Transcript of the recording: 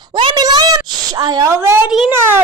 Lammy, Lamb! Shh, I already know.